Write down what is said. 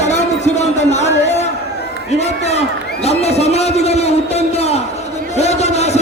ಮುಗಿಸಿರುವಂತ ನಾವು ಇವತ್ತು ನಮ್ಮ ಸಮಾಜದಲ್ಲಿ ಹುಟ್ಟಂತ ವೇದವ್ಯಾಸ.